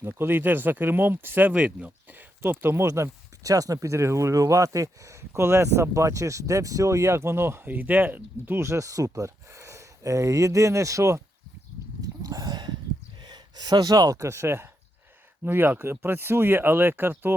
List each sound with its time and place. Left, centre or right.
0.0 s speech: right
2.8 s speech: right
8.6 s speech: right
12.0 s a sound: right
13.2 s speech: right